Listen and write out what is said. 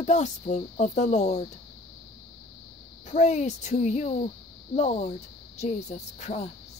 Gospel of the Lord. Praise to you, Lord Jesus Christ.